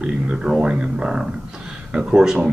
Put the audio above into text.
Being the drawing environment. And of course, on